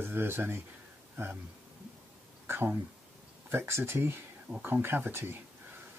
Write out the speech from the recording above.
There's any convexity or concavity.